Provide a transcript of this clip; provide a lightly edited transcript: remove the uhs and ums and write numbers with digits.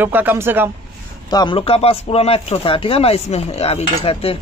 का कम से कम। तो हम लोग का पास पुराना एक ठो था, ठीक है ना, इसमें अभी दिखाते।